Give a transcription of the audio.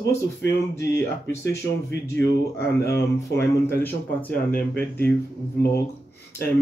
Supposed to film the appreciation video and for my monetization party and then birthday vlog.